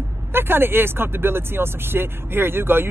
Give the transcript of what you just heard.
That kind of is comfortability on some shit. Here you go. You